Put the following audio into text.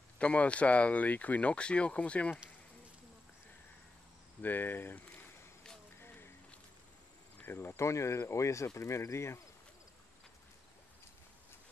Estamos al equinoccio, ¿cómo se llama? De el otoño, hoy es el primer día.